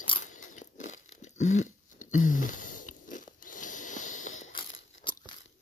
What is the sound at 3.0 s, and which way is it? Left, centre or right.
Biting, left.